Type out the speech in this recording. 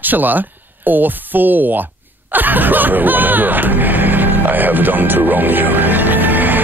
Bachelor or Thor? Brother, whatever I have done to wrong you.